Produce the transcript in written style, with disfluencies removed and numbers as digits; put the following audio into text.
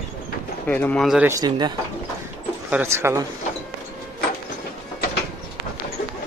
Böyle manzara eşliğinde yukarı çıkalım.